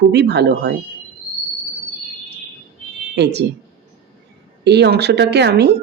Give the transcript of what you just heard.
খুবই ভালো হয়। এই যে এই অংশটাকে আমি